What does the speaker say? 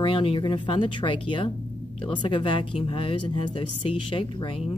Around and you're going to find the trachea that looks like a vacuum hose and has those C-shaped rings.